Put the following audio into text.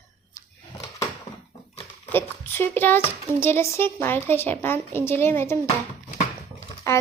Ve kutuyu birazcık incelesek mi arkadaşlar? Ben inceleyemedim de.